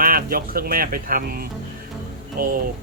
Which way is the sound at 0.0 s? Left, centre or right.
Right.